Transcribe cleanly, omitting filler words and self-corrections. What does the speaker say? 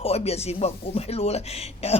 โอ้ยเบียร์สิงห์บอกกูไม่รู้แล้ว